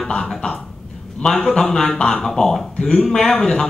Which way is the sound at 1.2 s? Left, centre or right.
Centre.